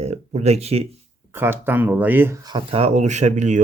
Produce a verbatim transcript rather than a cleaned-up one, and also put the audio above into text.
Buradaki karttan dolayı hata oluşabiliyor.